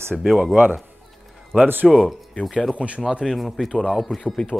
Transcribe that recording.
Percebeu agora? Lércio, eu quero continuar treinando o peitoral porque o peitoral